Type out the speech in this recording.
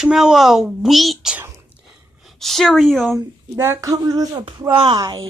Marshmallow wheat cereal that comes with a prize.